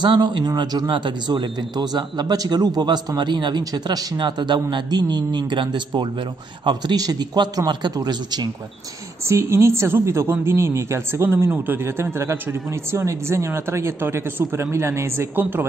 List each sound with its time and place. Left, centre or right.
0.0 s a man's voice: right
9.3 s a man's voice: right